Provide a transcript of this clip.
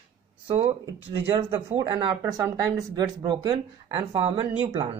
So it reserves the food and after some time it gets broken and form a new plant.